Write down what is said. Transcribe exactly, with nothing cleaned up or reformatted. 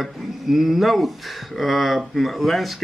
Note uh, landscape.